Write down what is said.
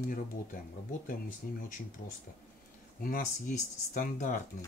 Работаем? Работаем мы с ними очень просто. У нас есть стандартный.